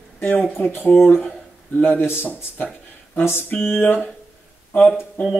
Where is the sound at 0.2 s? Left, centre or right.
Left.